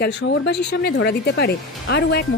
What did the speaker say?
শহরবাসীর সামনে ধরা দিতে পারে আরও এক।